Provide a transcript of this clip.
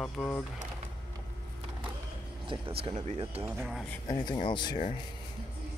Bug. I think that's gonna be it though. I don't have anything else here.